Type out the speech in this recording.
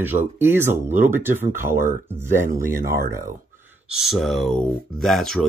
Is a little bit different color than Leonardo. So that's really